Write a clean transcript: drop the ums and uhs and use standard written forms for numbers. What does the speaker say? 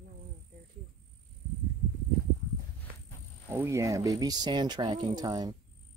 Oh yeah, baby, sand tracking time.